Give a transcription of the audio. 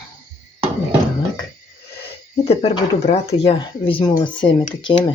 Так. І тепер буду брати, я візьму оцими такими.